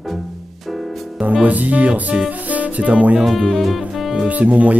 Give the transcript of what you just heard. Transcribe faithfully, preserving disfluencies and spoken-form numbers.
Un loisir, c'est un moyen de, c'est mon moyen.